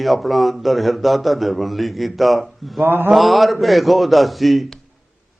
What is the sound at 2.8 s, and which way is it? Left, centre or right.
Mantra, right.